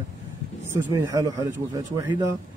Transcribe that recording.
86 حالة وحالة وفاة واحدة.